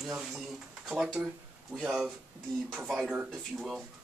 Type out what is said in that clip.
We have the collector, we have the provider, if you will.